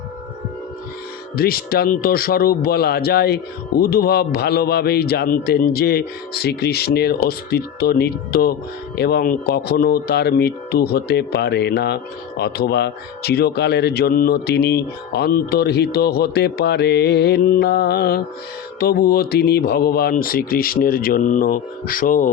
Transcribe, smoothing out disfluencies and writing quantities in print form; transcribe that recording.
দৃষ্টান্ত স্বরূপ বলা যায়, উদ্ভব ভালোভাবেই জানতেন যে শ্রীকৃষ্ণের অস্তিত্ব নিত্য এবং কখনও তার মৃত্যু হতে পারে না অথবা চিরকালের জন্য তিনি অন্তর্হিত হতে পারেন না। তবুও তিনি ভগবান শ্রীকৃষ্ণের জন্য শোক।